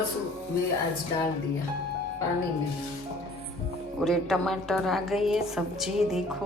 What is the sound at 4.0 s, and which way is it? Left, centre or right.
A woman's voice, centre.